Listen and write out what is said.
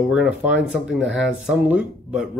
We're gonna find something that has some loot, but